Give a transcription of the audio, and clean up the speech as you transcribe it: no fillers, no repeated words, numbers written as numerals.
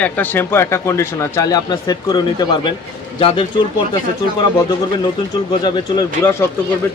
একটা শ্যাম্পু একটা কন্ডিশনার চাইলে আপনার সেট করেও নিতে পারবেন। যাদের চুল পড়তেছে চুল পড়া বন্ধ করবে, নতুন চুল গজাবে, চুলের গোড়া শক্ত করবে।